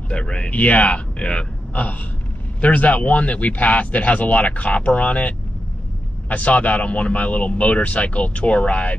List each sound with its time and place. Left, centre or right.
0.1 s a man's voice: left
0.5 s speech: left
1.7 s a sound: left
2.6 s speech: left